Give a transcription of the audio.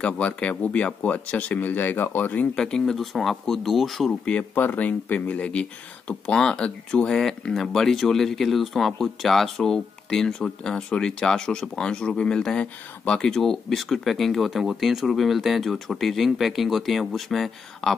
का वर्क है वो भी आपको अच्छा से मिल जाएगा। और रिंग पैकिंग में दोस्तों आपको 200 रुपये पर रिंग पे मिलेगी। तो जो है बड़ी ज्वेलरी के लिए दोस्तों आपको 400 300 सॉरी 400 से 500 रुपये मिलते हैं। बाकी जो बिस्कुट पैकिंग के होते हैं वो 300 रुपये मिलते हैं। जो छोटी रिंग पैकिंग होती है उसमें।